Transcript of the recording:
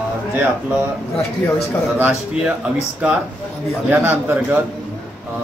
जे आपलं राष्ट्रीय आविष्कार अभियानांतर्गत.